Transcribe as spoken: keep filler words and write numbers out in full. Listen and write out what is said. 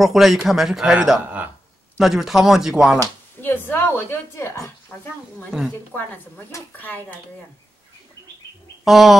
会儿回来一看门是开着的，啊，那就是他忘记关了。有时候我就记得，哎，好像门已经关了，怎么又开了这样？哦。